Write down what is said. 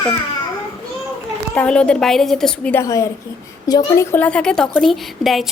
তাহলে ওদের বাইরে যেতে সুবিধা হয় আর কি। যখনই খোলা থাকে তখনই দেয়।